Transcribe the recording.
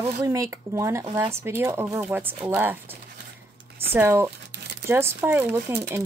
Probably make one last video over what's left. So just by looking in